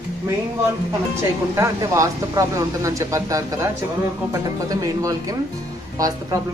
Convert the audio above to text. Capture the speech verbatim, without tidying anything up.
Main వాల్కి connect చేయకుండా, అంటే వాస్తు ప్రాబ్లం ఉంటుందని చెప్పారు కదా, చివరి వరకు పెట్టకపోతే మెయిన్ వాల్కి వాస్తు ప్రాబ్లం.